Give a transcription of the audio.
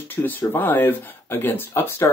To survive against upstart.